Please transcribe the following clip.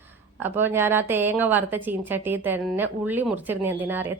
അപ്പോൾ ഞാൻ ആ തേങ്ങ വറുത്ത ചീനച്ചട്ടിയിൽ തന്നെ ഉള്ളി മുറിച്ചിരുന്നത് എന്തിനാ അറിയാം?